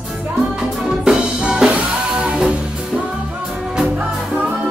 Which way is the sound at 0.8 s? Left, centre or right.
Centre.